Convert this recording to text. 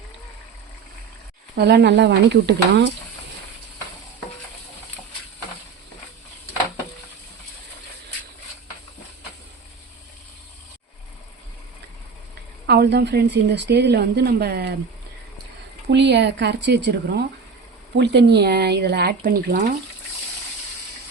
அதெல்லாம் நல்லா வணக்கி விட்டுக்கலாம். அவ்வளோதான் ஃப்ரெண்ட்ஸ். இந்த ஸ்டேஜில் வந்து நம்ம புளியை கரைச்சி வச்சுருக்குறோம். புளி தண்ணியை இதில் ஆட் பண்ணிக்கலாம்.